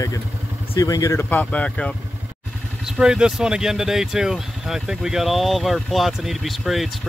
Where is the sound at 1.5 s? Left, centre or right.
Centre.